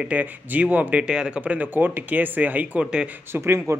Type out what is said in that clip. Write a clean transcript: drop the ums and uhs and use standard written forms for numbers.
GO update, அதுக்கப்புறம் இந்த court case, high court, supreme court.